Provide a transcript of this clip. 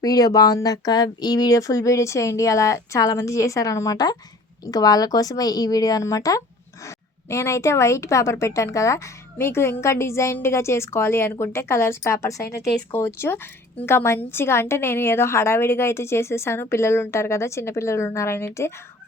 Video బాగుందక్క, ఈ video full video చేయండి, అలా చాలామంది చేశారనమాట. ఇంకా వాళ్ళ కోసమే ఈ వీడియో అనమాట. నేనైతే వైట్ పేపర్ పెట్టాను కదా, మీకు ఇంకా డిజైన్డ్గా చేసుకోవాలి అనుకుంటే కలర్స్ పేపర్స్ అయినా తీసుకోవచ్చు. ఇంకా మంచిగా అంటే నేను ఏదో హడావిడిగా అయితే చేసేసాను, పిల్లలు ఉంటారు కదా, చిన్నపిల్లలు ఉన్నారని అయితే.